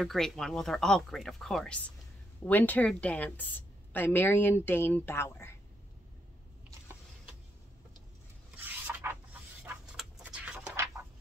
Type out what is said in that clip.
Great one. Well, they're all great, of course. Winter Dance by Marion Dane Bauer.